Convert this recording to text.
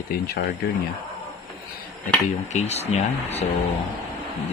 Ito yung charger niya. Ito yung case niya. So,